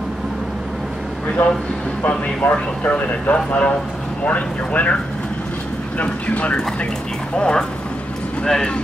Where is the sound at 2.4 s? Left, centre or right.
Left.